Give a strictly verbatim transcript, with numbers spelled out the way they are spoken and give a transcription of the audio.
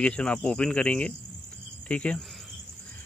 Application आप open करेंगे, ठीक है।